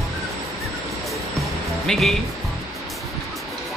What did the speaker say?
Miggy.